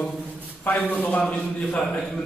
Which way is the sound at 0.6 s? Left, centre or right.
Left.